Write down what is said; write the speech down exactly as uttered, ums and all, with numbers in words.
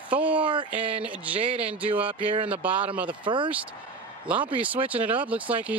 Thor and Jaden do up here in the bottom of the first. Lumpy switching it up. Looks like he's